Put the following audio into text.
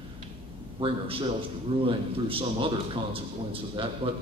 bring ourselves to ruin through some other consequence of that. But